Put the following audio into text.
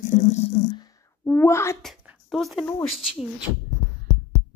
What? 295.